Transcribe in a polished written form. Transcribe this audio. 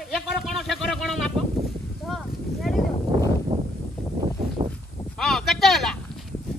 Acre କଣ ସେକର କଣ ମାପ। ହଁ, କେତେ ହେଲା?